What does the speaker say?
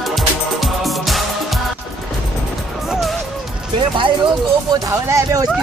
बे भाई रोक, वो बहुत हवला है बे उसकी।